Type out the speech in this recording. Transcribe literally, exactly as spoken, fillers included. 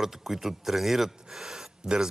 Хората, които тренират да